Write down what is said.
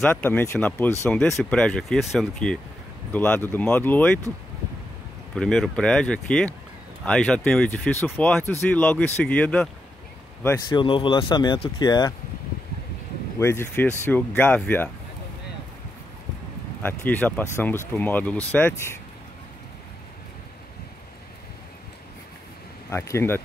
Exatamente na posição desse prédio aqui, sendo que do lado do módulo 8, primeiro prédio aqui, aí já tem o edifício Fortes e logo em seguida vai ser o novo lançamento, que é o edifício Gávea. Aqui já passamos para o módulo 7. Aqui ainda